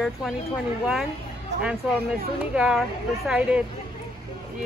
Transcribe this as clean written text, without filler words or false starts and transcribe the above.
2021, and so Ms. Zuniga decided, you